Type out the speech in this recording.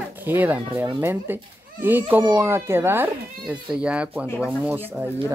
quedan realmente y cómo van a quedar ya cuando vamos a ir.